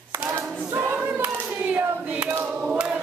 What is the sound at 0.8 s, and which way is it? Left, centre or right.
Hands, right.